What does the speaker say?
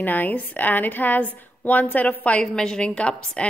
Nice, and it has one set of 5 measuring cups.